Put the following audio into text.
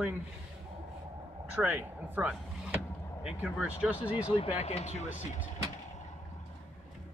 Tray in front and converts just as easily back into a seat.